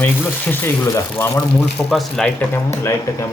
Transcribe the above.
এইগুলো শেষে এগুলো দেখাবো। আমার মূল ফোকাস লাইটটা কেমন, লাইটটা কেমন।